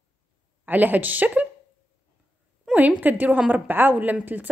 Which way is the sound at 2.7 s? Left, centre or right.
Right.